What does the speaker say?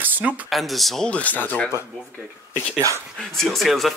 Snoep en de zolder staat open. Boven kijken. Ja, zie, als jij eens even.